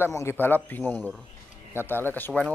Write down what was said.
Lek mau nggih balap bingung, Lur. Nyatane kesuwen.